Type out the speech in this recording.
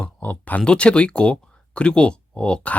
반도체도 있고 그리고.